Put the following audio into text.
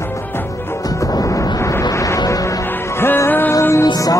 享受。